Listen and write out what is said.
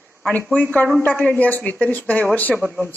आणि कुई काढून टाकलेली असली तरी सुद्धा हे वर्षभर लोणचं.